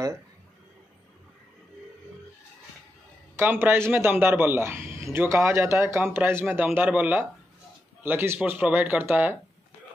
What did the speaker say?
कम price में दमदार बल्ला, जो कहा जाता है कम प्राइस में दमदार बल्ला lucky sports provide करता है।